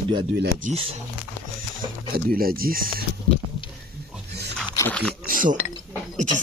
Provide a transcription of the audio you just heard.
I do it like this. I do it like this. Okay, so it is.